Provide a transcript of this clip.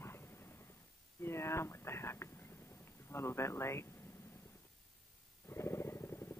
Yeah, what the heck. A little bit late.